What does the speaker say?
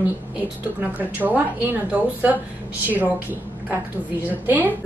Ето тук на крачола и надолу са широки, както виждате.